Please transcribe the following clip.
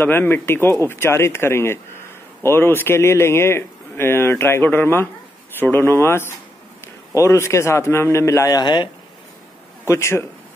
है मिट्टी को उपचारित करेंगे और उसके लिए लेंगे ट्राइकोडर्मा, सूडोमोनास और उसके साथ में हमने मिलाया है कुछ।